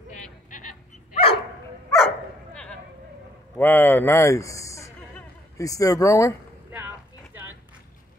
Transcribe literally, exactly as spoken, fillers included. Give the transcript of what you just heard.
Wow, nice. He's still growing? No, he's done.